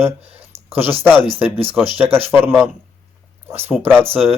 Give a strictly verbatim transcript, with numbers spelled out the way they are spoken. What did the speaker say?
korzystali z tej bliskości. Jakaś forma współpracy.